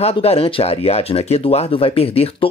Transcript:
Conrado garante a Ariadna que Eduardo vai perder